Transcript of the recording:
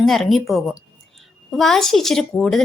ഇറങ്ങിപ്പോകും. വാശി ഇച്ചിരി കൂടുതൽ.